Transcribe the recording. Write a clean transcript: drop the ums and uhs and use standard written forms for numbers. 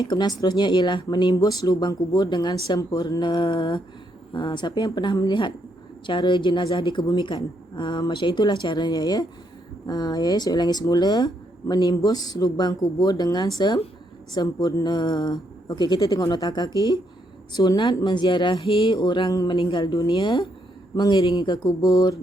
Kemudian seterusnya ialah menimbus lubang kubur dengan sempurna. Siapa yang pernah melihat cara jenazah dikebumikan? Macam itulah caranya ya. Ya, saya ulangi semula, menimbus lubang kubur dengan sempurna. Okey, kita tengok nota kaki. Sunat menziarahi orang meninggal dunia, mengiringi ke kubur.